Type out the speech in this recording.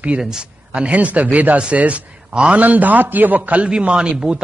Experience. And hence the Veda says, Anandat eva kalvimani bhuta.